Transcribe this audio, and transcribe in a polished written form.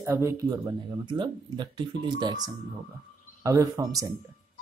Away की ओर बनेगा, मतलब इलेक्ट्रिक फील्ड इस डायरेक्शन में होगा, away from centre.